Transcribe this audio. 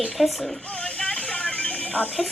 패스. 아, 패스.